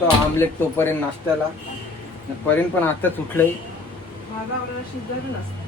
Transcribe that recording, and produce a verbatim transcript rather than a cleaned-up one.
तो आमलेट तोपर्यंत नाश्त्याला. पर्यंत पण आताच उठलंय. माझा आपल्याला शिजलं नसतं.